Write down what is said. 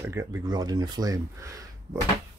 A great big rod in a flame. But